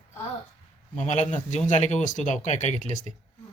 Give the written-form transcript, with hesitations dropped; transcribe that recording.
मग मला जेवण झाले का वस्तू दाव, काय काय घेतली असते.